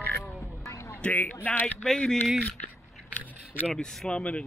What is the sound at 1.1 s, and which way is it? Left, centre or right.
Speech, left.